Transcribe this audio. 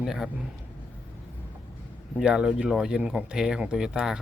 เนี่ยครับ น้ำยาหล่อเย็นของแท้ของโตโยต้า